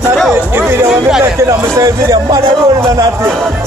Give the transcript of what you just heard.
Natty, the video when me make it, I say video mad rolling on Natty.